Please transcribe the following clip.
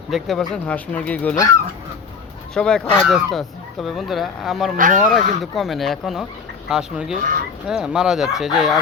দেখতে পাচ্ছেন হাঁস মুরগিগুলো সবাই খাওয়া ব্যস্ত আছে। তবে বন্ধুরা, আমার মরা কিন্তু কমে না, এখনও হাঁস মুরগি হ্যাঁ মারা যাচ্ছে। যে।